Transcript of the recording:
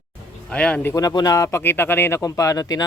Ayan, di ko na po napakita kanina kung paano.